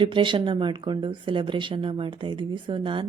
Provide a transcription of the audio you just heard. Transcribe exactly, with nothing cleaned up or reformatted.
ಪ್ರಿಪ್ರೇಷನ್ನ ಮಾಡಿಕೊಂಡು ಸೆಲೆಬ್ರೇಷನ್ನ ಮಾಡ್ತಾ ಇದ್ದೀವಿ. ಸೊ ನಾನು.